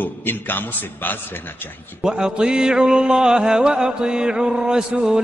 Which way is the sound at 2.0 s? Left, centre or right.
Centre.